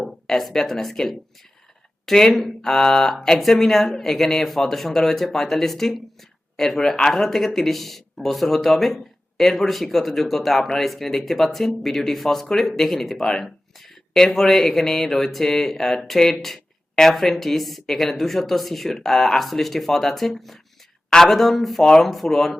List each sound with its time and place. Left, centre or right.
0.0 s speech: centre